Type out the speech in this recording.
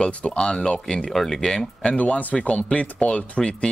To unlock in the early game. And once we complete all three